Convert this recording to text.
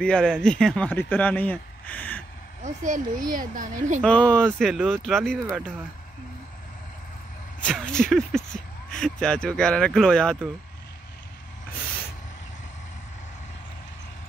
आ रहे हैं जी, हमारी तरह नहीं है। वो सेलू ही है, दाने नहीं। ओ सेलू ट्राली पे बैठा हुआ। चाचू कह रहे हैं खलो जा तू।